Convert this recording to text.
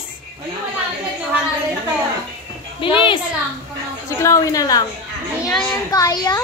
Bilis! Si Chloe na lang. Hindi na yan kaya.